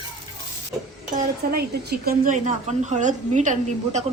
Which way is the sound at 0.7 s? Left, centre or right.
Centre.